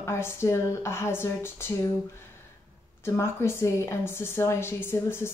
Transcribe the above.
Are still a hazard to democracy and society, civil society.